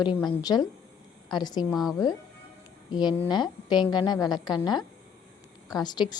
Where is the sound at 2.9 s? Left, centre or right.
Centre.